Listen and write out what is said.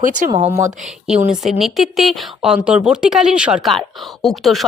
হয়েছে মোহাম্মদ ইউনূসের নেতৃত্বে অন্তর্বর্তীকালীন সরকার। উক্ত।